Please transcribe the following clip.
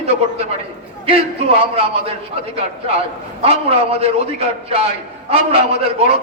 করতে পারি, কিন্তু আমরা আমাদের স্বাধিকার চাই, আমরা আমাদের অধিকার চাই, আমরা আমাদের গণ।